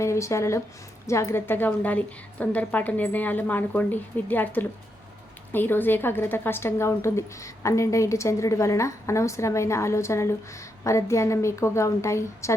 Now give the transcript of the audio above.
విషయాలలో జాగ్రత్తగా ఉండాలి. తొందరపాటు నిర్ణయాలు మానుకోండి. విద్యార్థులు ఈరోజు ఏకాగ్రత కష్టంగా ఉంటుంది. 12వ ఇంటి చంద్రుడి వలన అనవసరమైన ఆలోచనలు, పరధ్యానం ఎక్కువగా ఉంటాయి.